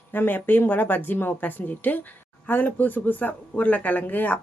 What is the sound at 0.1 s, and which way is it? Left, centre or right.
A woman's voice, left.